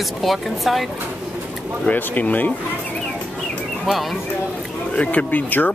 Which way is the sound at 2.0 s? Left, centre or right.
Left.